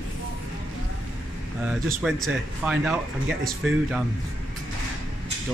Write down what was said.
Just went to find out if I can get this food and.